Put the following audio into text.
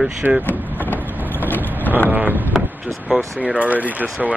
Ship. Just posting it already just so